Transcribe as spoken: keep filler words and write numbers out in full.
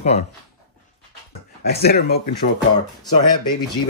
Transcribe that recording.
Car. I said remote control car. So I have Baby G.